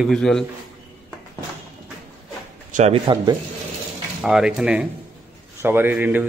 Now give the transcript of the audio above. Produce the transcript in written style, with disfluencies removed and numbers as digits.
Individual চাবি থাকবে, আর এখানে সবারই।